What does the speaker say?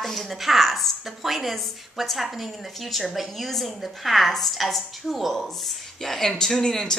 In the past. The point is what's happening in the future, but using the past as tools. Yeah, and tuning into